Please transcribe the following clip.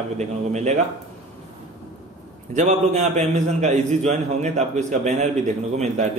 पे देखने को मिलेगा। जब आप लोग यहाँ पे अमेजन का इजी ज्वाइन होंगे तो आपको इसका बैनर भी देखने को मिलता है।